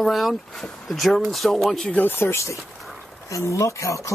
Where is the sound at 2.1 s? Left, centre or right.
Left.